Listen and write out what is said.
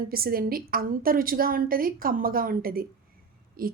అనిపిస్తుందండి. అంత రుచిగా ఉంటుంది, కమ్మగా ఉంటుంది. ఈ.